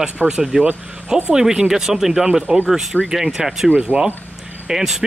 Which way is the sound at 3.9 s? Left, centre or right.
Right.